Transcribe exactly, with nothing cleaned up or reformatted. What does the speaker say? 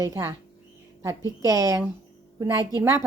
ค่ะ ผัดพริกแกง คุณนายกินมาก